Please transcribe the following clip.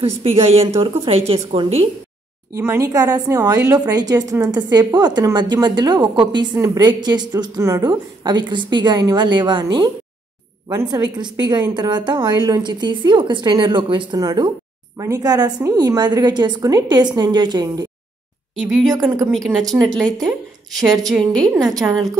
క్రిస్పీగా అయ్యేంత వరకు ఫ్రై చేసుకోండి. ఈ మణికారాస్ని ఆయిల్లో ఫ్రై చేస్తున్నంతసేపు అతను మధ్య మధ్యలో ఒక్కో పీస్ని బ్రేక్ చేసి చూస్తున్నాడు, అవి క్రిస్పీగా అయినవా లేవా అని. వన్స్ అవి క్రిస్పీగా అయిన తర్వాత ఆయిల్లోంచి తీసి ఒక స్ట్రైనర్లోకి వేస్తున్నాడు. మణికారాస్ని ఈ మాదిరిగా చేసుకుని టేస్ట్ని ఎంజాయ్ చేయండి. ఈ వీడియో కనుక మీకు నచ్చినట్లయితే షేర్ చేయండి, నా ఛానల్కు.